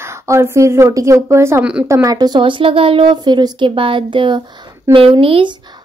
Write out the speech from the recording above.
और फिर रोटी के ऊपर टमाटो सॉस लगा लो, फिर उसके बाद मेयोनीज।